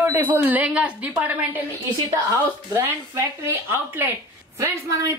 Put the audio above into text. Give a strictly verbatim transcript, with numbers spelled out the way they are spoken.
Beautiful lehengas department in Ishita House Brand Factory Outlet. Friends, మనం.